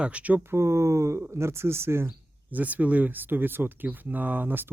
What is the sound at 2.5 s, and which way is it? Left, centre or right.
Speech, right.